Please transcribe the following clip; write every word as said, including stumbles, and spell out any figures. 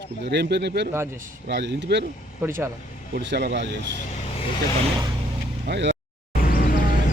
School దగ్గర. ఏం పేరు నీ పేరు? రాజేష్. రాజేష్. ఇంటి పేరు? పొడిచాల. ఒడిశాల రాజేష్. ఓకే తమ్మి. ఆ,.